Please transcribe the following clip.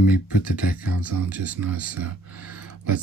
Let me put the decals on just now, so let's.